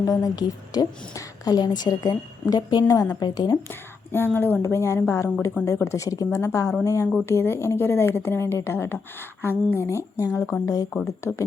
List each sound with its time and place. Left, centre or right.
0.0 s a woman's voice: left
2.9 s a woman's voice: left
3.7 s a sound: left
4.6 s speech: left
7.3 s speech: left